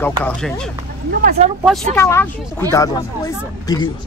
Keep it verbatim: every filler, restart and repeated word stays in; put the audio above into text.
O carro, gente. Não, mas ela não pode ficar lá, Ju. Cuidado, Ana. Perigo.